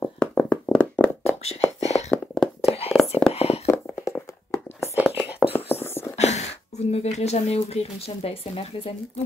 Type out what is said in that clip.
Donc je vais faire de l'ASMR. Salut à tous. Vous ne me verrez jamais ouvrir une chaîne d'ASMR, les amis. Donc